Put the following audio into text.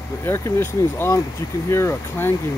The air conditioning is on, but you can hear a clanging.